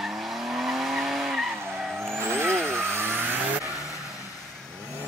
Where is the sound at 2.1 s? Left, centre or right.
Right.